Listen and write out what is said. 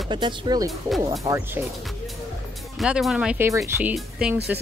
But that's really cool, a heart shape. Another one of my favorite sheet things. This